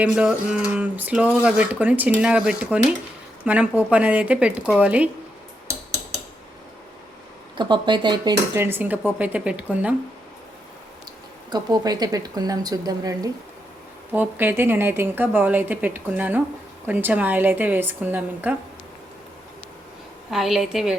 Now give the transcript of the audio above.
ఫ్లేమ్లో స్లోగా పెట్టుకొని, చిన్నగా పెట్టుకొని మనం పోపు అనేది అయితే పెట్టుకోవాలి. ఇంకా పప్పు అయితే అయిపోయింది ఫ్రెండ్స్. ఇంకా పోపు అయితే పెట్టుకుందాం. ఇంకా పోపు అయితే పెట్టుకుందాం, చూద్దాం రండి. పోపుకైతే నేనైతే ఇంకా బౌల్ అయితే పెట్టుకున్నాను. కొంచెం ఆయిల్ అయితే వేసుకుందాం. ఇంకా ఆయిల్ అయితే.